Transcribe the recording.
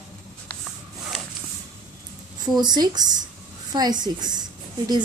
4656. It is.